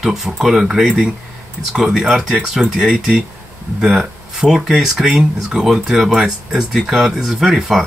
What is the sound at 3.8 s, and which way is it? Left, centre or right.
Speech, centre.